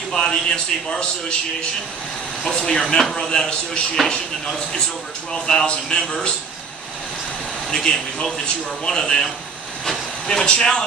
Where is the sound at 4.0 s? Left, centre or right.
Centre.